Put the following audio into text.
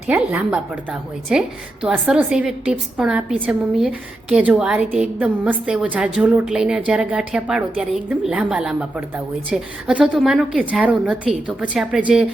ગાંઠિયા લાંબા પડતા હોય છે. તો આ સરસ એવી એક ટિપ્સ પણ આપી છે મમ્મીએ કે જો આ રીતે એકદમ મસ્ત એવો ઝાઝો લોટ લઈને જ્યારે ગાંઠિયા પાડો ત્યારે એકદમ લાંબા લાંબા પડતા હોય છે. અથવા તો માનો કે ઝારો નથી તો પછી આપણે જે